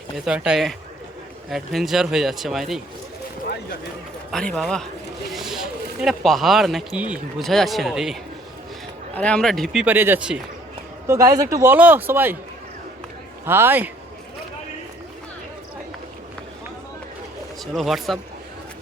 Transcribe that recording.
এ তো একটা অ্যাডভেঞ্চার হয়ে যাচ্ছে মাইরি। আরে বাবা, এটা পাহাড় নাকি বোঝা যাচ্ছে না রে। আরে আমরা ঢিপি পাড়িয়ে যাচ্ছি। তো গাইজ একটু বলো সবাই হাই। চলো হোয়াটসঅ্যাপ।